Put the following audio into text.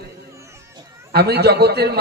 আমি জগতের।